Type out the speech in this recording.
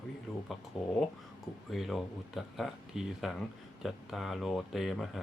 Virūpakkho kuvero uttaraṃ disaṃ. Cattāro te